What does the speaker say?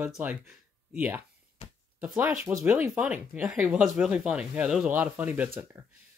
It's like, yeah. The Flash was really funny. Yeah, it was really funny. Yeah, there was a lot of funny bits in there.